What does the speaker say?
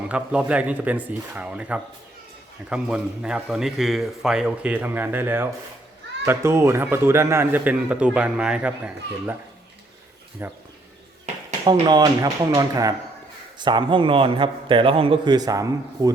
ครับรอบแรกนี้จะเป็นสีขาวนะครับ ข้างบนนะครับ ตอนนี้คือไฟโอเคทำงานได้แล้ว ประตูนะครับ ประตูด้านหน้านี่จะเป็นประตูบานไม้ครับเห็นละ นะครับ ห้องนอนครับห้องนอนขนาด 3 ห้องนอนครับ แต่ละห้องก็คือ3คูณ